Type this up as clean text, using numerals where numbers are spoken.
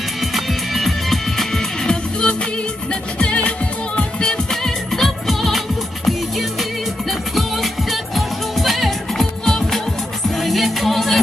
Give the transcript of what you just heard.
Так зловить зачнемо, а тепер забаву. Ти є лицар сонця, тож уверх булаву. Встає.